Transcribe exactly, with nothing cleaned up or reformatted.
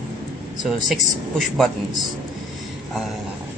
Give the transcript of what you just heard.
So, six push buttons. Uh,